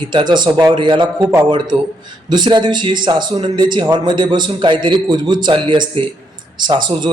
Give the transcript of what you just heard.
गीताचा स्वभाव रियाला खूप आवडतो. दुसऱ्या दिवशी सासू नंदेची हॉलमध्ये बसून काहीतरी कुजबूज चालली असते. सासू.